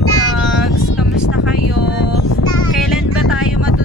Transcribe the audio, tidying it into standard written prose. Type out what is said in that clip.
Vlogs, kamusta kayo? Kailan ba tayo